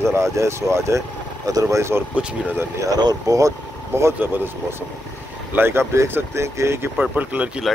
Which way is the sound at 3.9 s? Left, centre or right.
Right.